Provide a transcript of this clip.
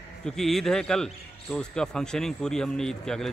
क्योंकि ईद है कल, तो उसका फंक्शनिंग पूरी हमने ईद के अगले।